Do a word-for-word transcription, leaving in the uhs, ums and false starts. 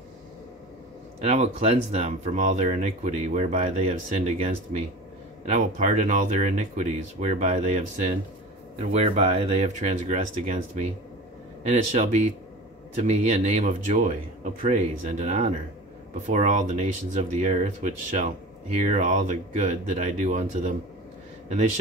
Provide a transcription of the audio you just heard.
And I will cleanse them from all their iniquity whereby they have sinned against me. And I will pardon all their iniquities whereby they have sinned, and whereby they have transgressed against me. And it shall be to me a name of joy, a praise, and an honor, before all the nations of the earth, which shall hear all the good that I do unto them. And they shall